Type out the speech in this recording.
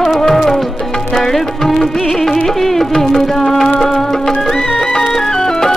तड़पूंगी दिन रात।